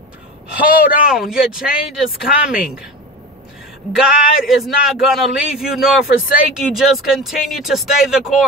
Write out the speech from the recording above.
Hold on. Your change is coming. God is not going to leave you nor forsake you. Just continue to stay the course.